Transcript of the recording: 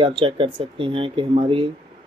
आप चेक कर सकते हैं कि हमारी।